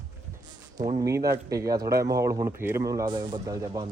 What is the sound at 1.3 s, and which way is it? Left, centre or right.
Speech, centre.